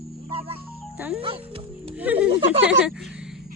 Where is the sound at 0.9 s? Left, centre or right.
Centre.